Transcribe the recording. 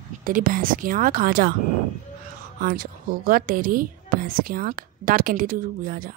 तेरी भैंस की आँख, आजा, आज होगा तेरी भैंस की आँख। डार्क एंटिटी तू भी आजा।